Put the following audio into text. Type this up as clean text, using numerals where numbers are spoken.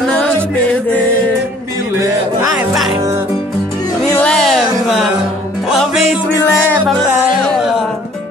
Não te perder. Me leva. Vai, vai. Me leva. O vento me leva pra ela.